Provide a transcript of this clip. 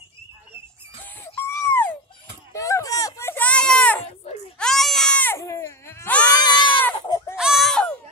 Go, push higher! Higher! Higher! Oh!